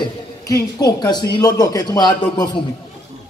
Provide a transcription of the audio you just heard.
Kí n kó nǹkan sí yín lọ́dọ̀ kẹ́ tó máa dọ́gbọ́n fún mi.